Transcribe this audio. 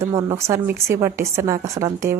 మొన్న ఒకసారి మిక్సీ పట్టిస్తే నాకు అసలు అంతేం.